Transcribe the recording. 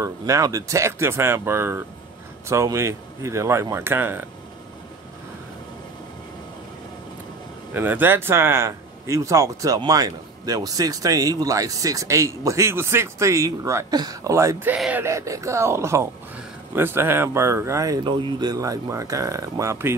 Now Detective Hamburg told me he didn't like my kind. And at that time, he was talking to a minor that was 16. He was like 6'8", but he was 16. He was right. I'm like, damn, that nigga, hold on. Mr. Hamburg, I ain't know you didn't like my kind, my people.